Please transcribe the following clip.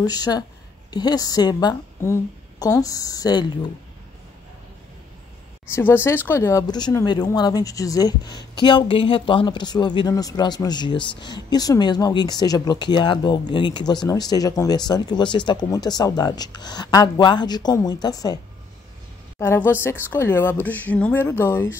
Bruxa e receba um conselho. Se você escolheu a bruxa número 1, ela vem te dizer que alguém retorna para sua vida nos próximos dias. Isso mesmo, alguém que esteja bloqueado, alguém que você não esteja conversando e que você está com muita saudade. Aguarde com muita fé. Para você que escolheu a bruxa de número 2,